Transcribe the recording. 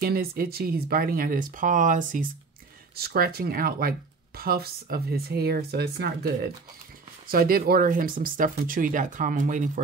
Skin is itchy. He's biting at his paws. He's scratching out like puffs of his hair. So it's not good. So I did order him some stuff from Chewy.com. I'm waiting for